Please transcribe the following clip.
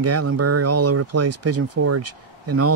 Gatlinburg, all over the place, Pigeon Forge, and all.